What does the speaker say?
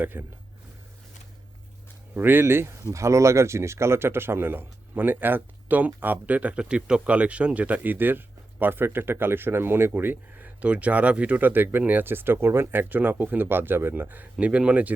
দেখেন, রিয়েলি ভালো লাগার জিনিস। কালার চারটা সামনে নাও, মানে একদম আপডেট একটা টিপটপ কালেকশন, যেটা ঈদের পারফেক্ট একটা কালেকশন আমি মনে করি। তো যারা ভিডিওটা দেখবেন নেওয়ার চেষ্টা করবেন, একজন আপু কিন্তু বাদ যাবেন না, নেবেন মানে।